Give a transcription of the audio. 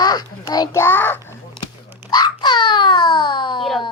이렇게.